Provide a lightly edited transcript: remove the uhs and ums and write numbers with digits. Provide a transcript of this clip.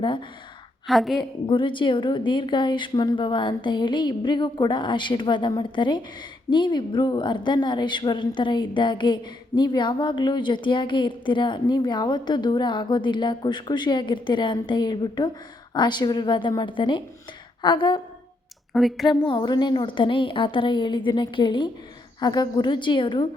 ಹಾಗೆ ಗುರೂಜಿಯವರು ದೀರ್ಘಾಯುಷ್ಮನ್ ಭವ ಅಂತ ಹೇಳಿ ಇಬ್ಬರಿಗೂ ಕೂಡ ಆಶೀರ್ವಾದ ಮಾಡ್ತಾರೆ. ನೀವಿಬ್ಬರು ಅರ್ಧನಾರೀಶ್ವರನ ಥರ ಇದ್ದಾಗೆ ನೀವು ಯಾವಾಗಲೂ ಜೊತೆಯಾಗೇ ಇರ್ತೀರ, ನೀವು ಯಾವತ್ತೂ ದೂರ ಆಗೋದಿಲ್ಲ, ಖುಷಿ ಖುಷಿಯಾಗಿರ್ತೀರ ಅಂತ ಹೇಳ್ಬಿಟ್ಟು ಆಶೀರ್ವಾದ ಮಾಡ್ತಾನೆ. ಆಗ ವಿಕ್ರಮು ಅವರನ್ನೇ ನೋಡ್ತಾನೆ ಆ ಥರ ಹೇಳಿದ್ದನ್ನು ಕೇಳಿ. ಆಗ ಗುರೂಜಿಯವರು.